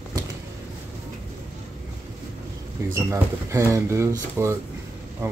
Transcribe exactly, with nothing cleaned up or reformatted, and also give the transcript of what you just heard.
These are not the pandas, but I